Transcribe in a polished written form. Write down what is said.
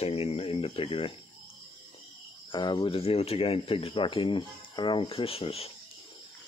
In the piggery, with a view to getting pigs back in around Christmas.